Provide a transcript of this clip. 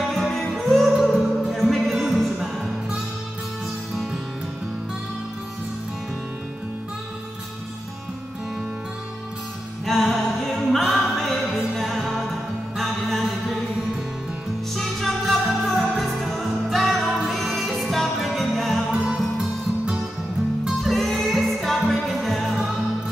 Baby, woo, it'll make you lose your mind. Now I give my baby now the 99 degree. She jumped up and threw her pistol down on me. Stop breaking down. Please stop breaking down.